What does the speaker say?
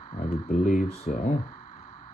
I would believe so.